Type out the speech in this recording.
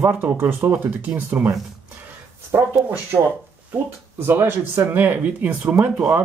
Варто використовувати такий інструмент? Справа в тому, що тут залежить все не від інструменту, а